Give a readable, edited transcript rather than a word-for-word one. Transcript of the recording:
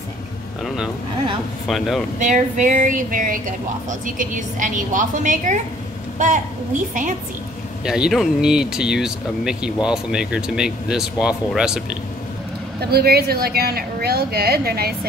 I don't know. I don't know. We'll find out. They're very, very good waffles. You could use any waffle maker, but we fancy. Yeah, you don't need to use a Mickey waffle maker to make this waffle recipe. The blueberries are looking real good. They're nice.